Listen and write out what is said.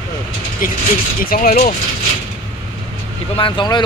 อีก 200 โล อีกประมาณ 200 โล